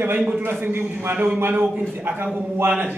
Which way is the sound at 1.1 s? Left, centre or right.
Right.